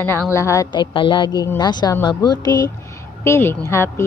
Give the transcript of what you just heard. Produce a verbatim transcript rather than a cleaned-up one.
Sana ang lahat ay palaging nasa mabuti, feeling happy.